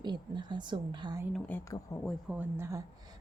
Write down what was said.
11นะคะส่งท้ายน้องแอดก็ขออวยพรนะคะ